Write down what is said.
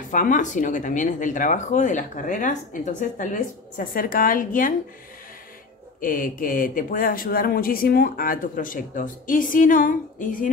Fama, sino que también es del trabajo, de las carreras. Entonces tal vez se acerca alguien que te pueda ayudar muchísimo a tus proyectos. Y si no,